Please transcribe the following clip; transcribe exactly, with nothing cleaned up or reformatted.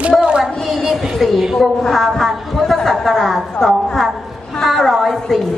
เมื่อวันที่ ยี่สิบสี่ กุมภาพันธ์ พุทธศักราช สองพันห้าร้อยสี่